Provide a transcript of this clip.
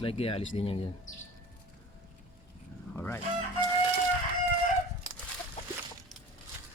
Likely alis din yan dyan. Alright.